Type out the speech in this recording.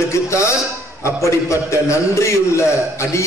தான் அப்படிப்பட்ட நன்றியுள்ள அடி.